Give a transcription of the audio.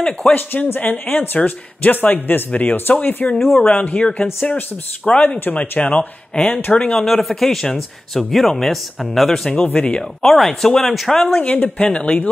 Questions and answers just like this video. So if you're new around here, consider subscribing to my channel and turning on notifications so you don't miss another single video. All right, so when I'm traveling independently,